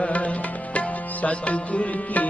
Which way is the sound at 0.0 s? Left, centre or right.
Left.